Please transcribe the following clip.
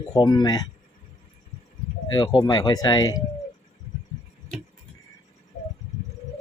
คมแหม เออ คมไว้ค่อยใส่